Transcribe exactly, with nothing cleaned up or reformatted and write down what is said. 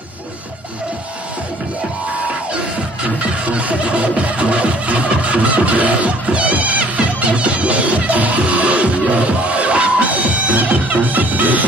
(no speech)